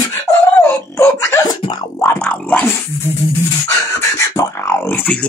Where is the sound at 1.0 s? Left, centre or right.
Left.